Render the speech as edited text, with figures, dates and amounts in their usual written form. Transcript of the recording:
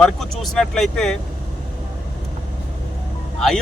Work చూసినట్లయితే.